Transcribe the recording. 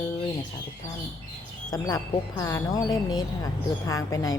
ยนะคะทุกท่าน สำหรับพกพาเนาะเล่มนี้ค่ะ เดินทางไปไหน